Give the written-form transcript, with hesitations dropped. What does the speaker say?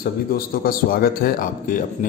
सभी दोस्तों का स्वागत है आपके अपने।